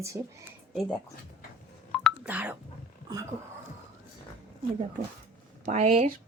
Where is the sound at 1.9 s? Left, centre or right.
Centre.